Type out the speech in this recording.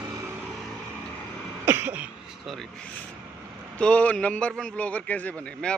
Sorry, तो number 1 blogger कैसे बने, मैं।